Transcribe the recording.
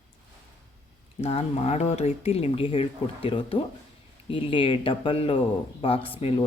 ನಾನು ಮಾಡೋ ರೀತಿಲಿ ನಿಮಗೆ ಹೇಳ್ಕೊಡ್ತಿರೋದು. ಇಲ್ಲಿ ಡಬಲ್ಲು ಬಾಕ್ಸ್ ಮೇಲೆ.